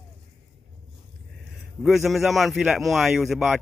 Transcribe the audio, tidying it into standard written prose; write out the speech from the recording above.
Grizzly, a man feel like more I use the bath.